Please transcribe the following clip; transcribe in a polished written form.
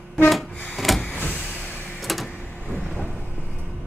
(no speech)